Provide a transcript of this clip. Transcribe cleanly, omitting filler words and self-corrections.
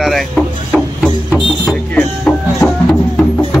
रहे हैं। देखिए।